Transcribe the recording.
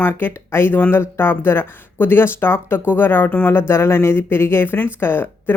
Market 500 top ధర. కొద్దిగా stock తక్కువగా రావడం వల్ల ధరలు అనేది పెరిగాయి ఫ్రెండ్స్.